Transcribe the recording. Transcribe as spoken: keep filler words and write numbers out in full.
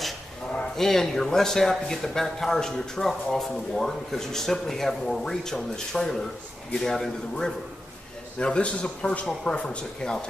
And you're less apt to get the back tires of your truck off in the water because you simply have more reach on this trailer to get out into the river. Now, this is a personal preference at Caltex.